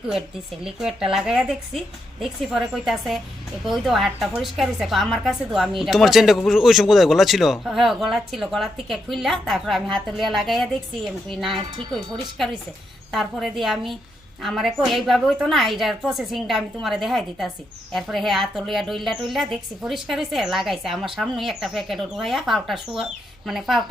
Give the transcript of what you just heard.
Liquid দিছে, লিকুইডটা লাগাইয়া দেখছি, দেখছি পরে কইতাছে, কই তো হাতটা পরিষ্কার হয়েছে, আমার কাছে তো আমি এটা তোমার চেনটা ওই সময় কোথায় গলা ছিল? হ্যাঁ, গলার ছিল, গলার থেকে খুললা তারপর আমি হাতে লিয়া লাগাইয়া দেখছি, আমি কই না ঠিক ওই পরিষ্কার হয়েছে। তারপরে দিয়ে আমি আমারে কই এইভাবে হইতো না, এটার প্রসেসিংটা আমি তোমারে দেখাই দিতাছি। এরপরে হে হাত লইয়া ডইলা টইলা দেখছি পরিষ্কার হয়েছে, লাগাইছে। আমার সামনেই একটা প্যাকেট উঠাইয়া পাওটা শুয়া মানে পাওটা।